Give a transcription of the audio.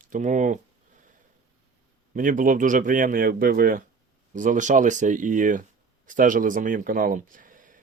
Тому мені було б дуже приємно, якби ви залишалися і стежили за моїм каналом.